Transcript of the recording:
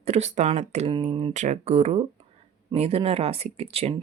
சத்ருஸ்தானத்தில் நின்ற குரு மிதுன ராசிக்கு சென்று.